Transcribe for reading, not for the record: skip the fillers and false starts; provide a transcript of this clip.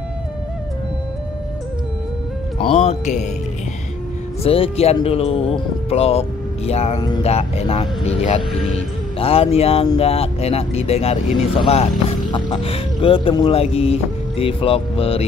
Oke, sekian dulu vlog yang nggak enak dilihat ini dan yang nggak enak didengar ini sobat. Ketemu lagi di vlog berikutnya.